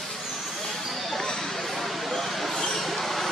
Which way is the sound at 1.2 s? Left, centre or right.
Left.